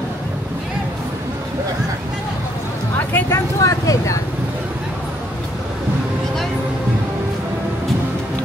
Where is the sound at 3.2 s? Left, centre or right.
Left.